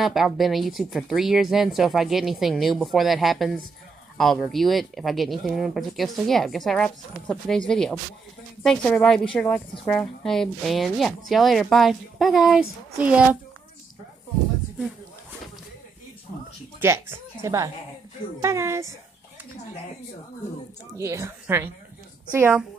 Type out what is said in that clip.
Up. I've been on YouTube for 3 years then, so if I get anything new before that happens, I'll review it if I get anything new in particular. So yeah, I guess that wraps up today's video. Thanks, everybody. Be sure to like and subscribe, and yeah, see y'all later. Bye. Bye, guys. See ya. Jax, say bye. Bye, guys. Yeah, all right. See y'all.